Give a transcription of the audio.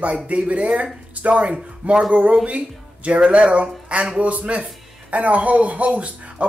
By David Ayer, starring Margot Robbie, Jared Leto, and Will Smith, and a whole host of